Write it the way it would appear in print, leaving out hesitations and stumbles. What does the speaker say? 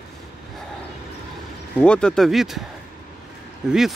Вот это вид. Вид.